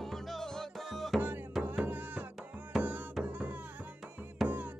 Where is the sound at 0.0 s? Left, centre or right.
Centre.